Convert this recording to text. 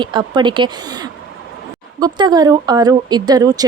అప్పటికే గుప్తా గారు ఆరు ఇద్దరు.